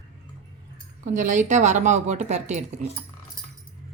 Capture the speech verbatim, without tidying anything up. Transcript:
கொஞ்சம் லைட்டாக வரமாவு போட்டு பரட்டி எடுத்துக்கலாம்.